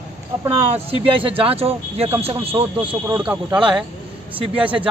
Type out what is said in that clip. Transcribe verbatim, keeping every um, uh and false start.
अपना C B I से जांच हो, ये कम से कम सौ दो सौ करोड़ का घोटाला है। C B I से।